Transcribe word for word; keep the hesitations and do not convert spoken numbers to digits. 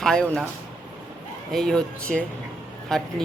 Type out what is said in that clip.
খায়ও না। এই হচ্ছে খাটনি।